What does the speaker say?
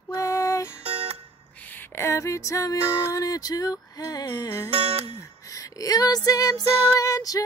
Way. Every time you wanted to hang, you seem so interested.